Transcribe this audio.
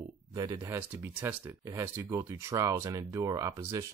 That it has to be tested. It has to go through trials and endure opposition.